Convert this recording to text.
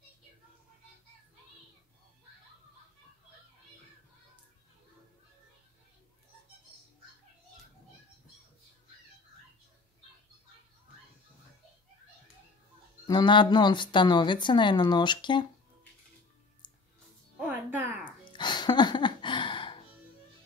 Но на одно он становится, наверное, ножки. О, да.